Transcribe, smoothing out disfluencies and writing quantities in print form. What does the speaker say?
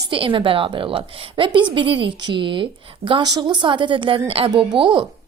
Üstü m-ə bərabər olar. Və biz bilirik ki, qarşılıqlı sadə ədədlərin əbobu.